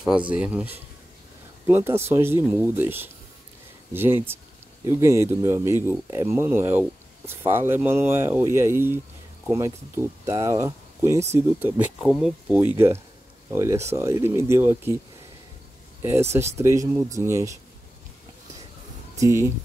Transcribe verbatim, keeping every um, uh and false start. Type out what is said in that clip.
Fazermos plantações de mudas. Gente, eu ganhei do meu amigo Emanuel. Fala, Emanuel, e aí, como é que tu tá? Conhecido também como Puiga. Olha só, ele me deu aqui essas três mudinhas de